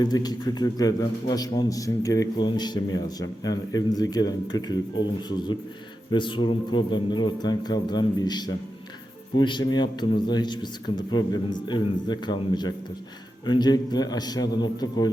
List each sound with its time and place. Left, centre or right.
0.0 s a man's voice: centre